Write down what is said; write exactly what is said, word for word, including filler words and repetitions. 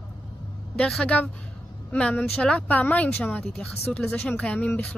דרך אגב, מהממשלה פעמיים שמעתי התייחסות לזה שהם קיימים בכלל.